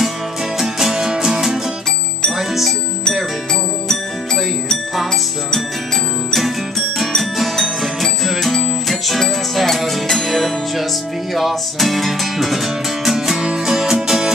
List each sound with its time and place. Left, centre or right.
0.6 s music: centre
7.2 s music: centre